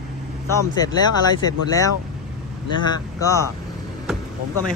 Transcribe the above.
ซ่อมเสร็จแล้วอะไรเสร็จหมดแล้ว นะฮะก็ ผมก็ไม่